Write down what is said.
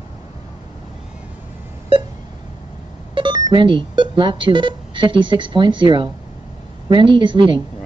Randy, lap 2, 56.0. Randy is leading.